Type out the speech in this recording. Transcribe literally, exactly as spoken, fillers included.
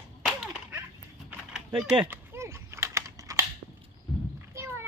Hey, ke.